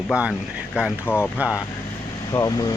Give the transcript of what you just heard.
บ้านการทอผ้า ทอมือ